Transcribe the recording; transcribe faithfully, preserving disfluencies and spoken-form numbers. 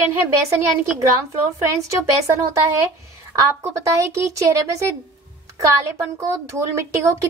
है बेसन यानी कि ग्राम फ्लोर। फ्रेंड्स, जो बेसन होता है आपको पता है कि चेहरे पे से कालेपन को, धूल मिट्टी को।